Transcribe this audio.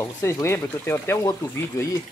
Vocês lembram que eu tenho até um outro vídeo aí.